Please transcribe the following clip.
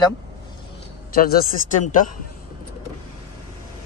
Charger সিস্টেমটা।